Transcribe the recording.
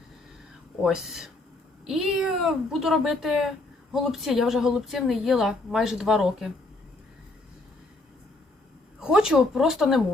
Ось. І буду робити голубці. Я вже голубців не їла майже 2 роки. Хочу, просто не можу.